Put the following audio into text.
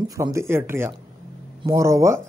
from the atria. Moreover,